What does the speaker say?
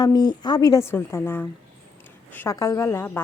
আমি আবিদা সুলতানা। সকালবেলা।